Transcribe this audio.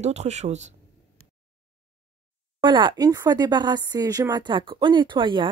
D'autres choses. Voilà, une fois débarrassé, je m'attaque au nettoyage.